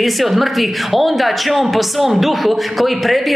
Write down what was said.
od mrtvih, onda će On po svom duhu koji prebiva.